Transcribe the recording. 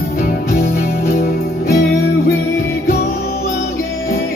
Here we go again.